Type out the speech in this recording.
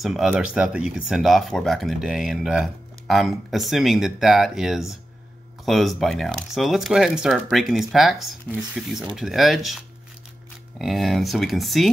Some other stuff that you could send off for back in the day, and I'm assuming that that is closed by now. So let's go ahead and start breaking these packs. Let me scoot these over to the edge, and so we can see.